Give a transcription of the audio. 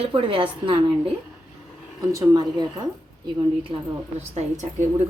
పొడి వేస్తున్నానండి. కొంచెం మరిగాక ఇగోండి ఇట్లాగా వస్తాయి చక్కగా.